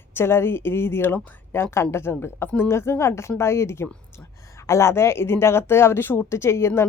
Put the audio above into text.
ചില രീതികളും ഞാൻ കണ്ടിട്ടുണ്ട്. അപ്പം നിങ്ങൾക്കും കണ്ടിട്ടുണ്ടായിരിക്കും. അല്ലാതെ ഇതിന്റെ അകത്ത് അവർ ഷൂട്ട് ചെയ്യുന്നുണ്ട്.